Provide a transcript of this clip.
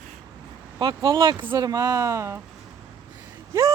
Bak vallahi kızarım ha. Ya.